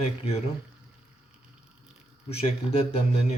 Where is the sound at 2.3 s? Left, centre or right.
Left.